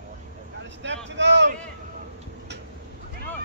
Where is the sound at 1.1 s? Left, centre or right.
Right.